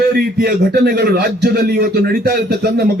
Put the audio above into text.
ರೀತಿಯ ಘಟನೆಗಳು ರಾಜ್ಯದಲ್ಲಿ ಇವತ್ತು ನಡೀತಾ ಇರತಕ್ಕಂಥ ನಮ್ಮ.